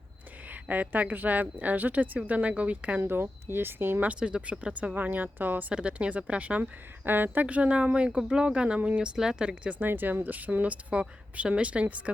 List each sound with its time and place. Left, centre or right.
0.4 s speech: right
3.0 s speech: right
4.2 s speech: right
5.7 s speech: right
7.0 s speech: right
7.4 s speech: right
9.7 s speech: right